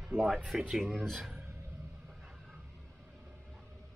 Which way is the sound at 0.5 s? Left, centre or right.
Centre.